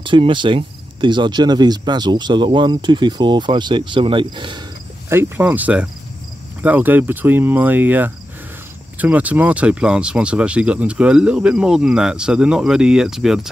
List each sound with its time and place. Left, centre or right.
0.0 s speech: right
5.1 s speech: centre